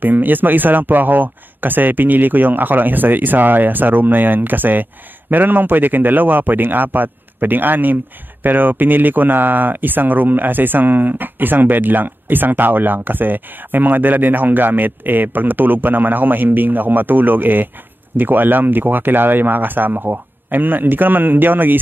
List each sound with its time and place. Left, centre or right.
0.0 s a man's voice: right